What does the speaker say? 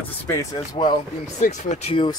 Space as well, being 6'2",